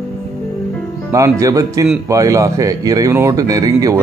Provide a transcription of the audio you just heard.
நான் ஜெபத்தின் வாயிலாக இறைவனோடு நெருங்கிய.